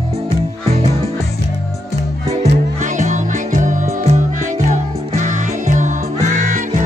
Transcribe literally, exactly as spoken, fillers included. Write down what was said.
Ayo maju, maju, ayo maju, maju, ayo maju.